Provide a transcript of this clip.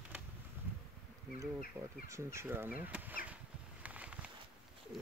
2, 4, 5 rame.